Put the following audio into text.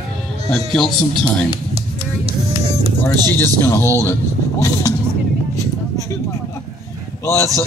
I've killed some time. Or is she just going to hold it? Well, that's